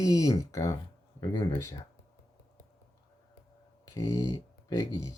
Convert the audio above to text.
K니까 여기는 몇이야? K 빼기 2.